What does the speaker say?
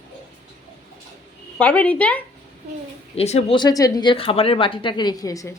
পারবে নিতে? এসে বসেছে নিজের খাবারের বাটিটাকে রেখে এসে।